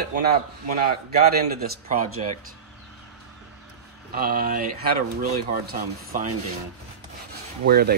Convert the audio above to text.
When I got into this project, I had a really hard time finding where they